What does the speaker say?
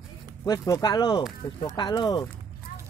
Wis bokak lo, wis bokak lo.